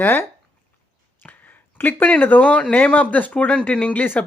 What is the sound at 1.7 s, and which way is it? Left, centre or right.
Speech, left.